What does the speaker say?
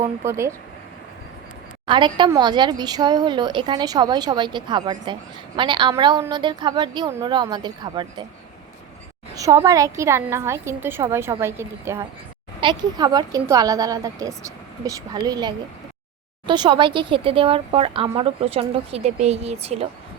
বোনপোদের। আর একটা মজার বিষয় হলো, এখানে সবাই সবাইকে খাবার দেয়, মানে আমরা অন্যদের খাবার দিই, অন্যরাও আমাদের খাবার দেয়। সবার একই রান্না হয়, কিন্তু সবাই সবাইকে দিতে হয়। একই খাবার কিন্তু আলাদা আলাদা টেস্ট, বেশ ভালোই লাগে। তো সবাইকে খেতে দেওয়ার পর আমারও প্রচণ্ড খিদে পেয়ে গিয়েছিল।